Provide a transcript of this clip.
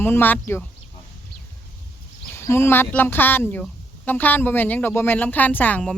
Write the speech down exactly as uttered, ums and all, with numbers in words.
มุนมัดอยู่ มุนมัดรำคาญอยู่รำคาญบ่แม่นหยังดอกบ่แม่นรำคาญสร้างบ่.